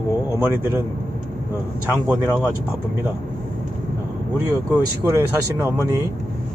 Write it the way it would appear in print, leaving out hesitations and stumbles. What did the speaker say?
어머니들은 장본이라고 아주 바쁩니다. 우리 그 시골에 사시는 어머니.